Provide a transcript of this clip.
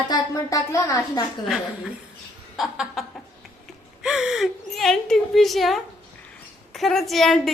आता आतमध्ये टाकलं ना, अशी नाटकं करायला लागली. अँटिक पीस या, खरंच अँटिक.